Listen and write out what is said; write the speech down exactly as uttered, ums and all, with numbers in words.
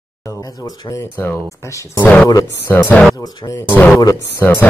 So so special so so so so so.